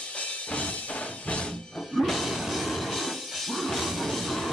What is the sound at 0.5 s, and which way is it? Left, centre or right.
Music, left.